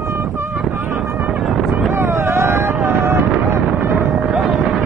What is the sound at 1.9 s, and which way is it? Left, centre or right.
Vehicle, right.